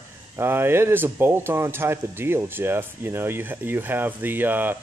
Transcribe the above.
It is a bolt-on type of deal, Jeff. You know, you have the